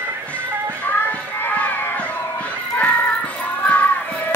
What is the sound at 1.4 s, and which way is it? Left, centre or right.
Run, left.